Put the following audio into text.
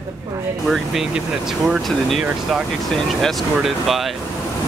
We're being given a tour to the New York Stock Exchange, escorted by